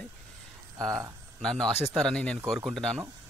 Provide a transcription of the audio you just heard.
నన్ను ఆశిస్తారని నేను కోరుకుంటున్నాను.